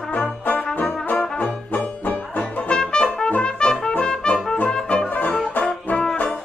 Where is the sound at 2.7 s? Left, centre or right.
Left.